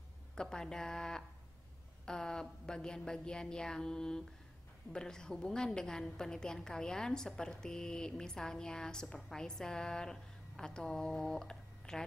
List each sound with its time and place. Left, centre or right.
0.4 s a woman's voice: centre